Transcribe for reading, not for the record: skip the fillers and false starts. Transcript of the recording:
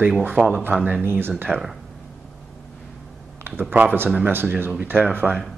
They will fall upon their knees in terror. The prophets and the messengers will be terrified.